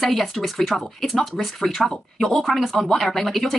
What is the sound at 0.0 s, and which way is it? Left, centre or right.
A woman's voice, centre.